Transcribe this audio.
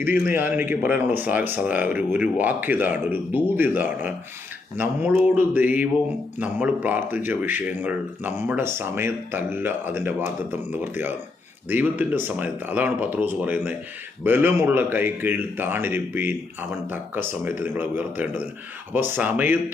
ഇതിൽ നിന്ന് എനിക്ക് പറയാനുള്ള ഒരു വാക്കിതാണ്, ഒരു ദൂതിതാണ്. നമ്മളോട് ദൈവം നമ്മൾ പ്രാർത്ഥിച്ച വിഷയങ്ങൾ നമ്മുടെ സമയത്തല്ല അതിന്റെ വാഗ്ദത്തം നിവൃത്തിയാകുന്നത്, ദൈവത്തിന്റെ സമയത്ത്. അതാണ് പത്രോസ് പറയുന്നത്, ബലമുള്ള കൈക്കീഴിൽ താണിരിപ്പീൻ, അവൻ തക്ക സമയത്ത് നിങ്ങളെ ഉയർത്തേണ്ടതിന്. അപ്പോൾ സമയത്ത്.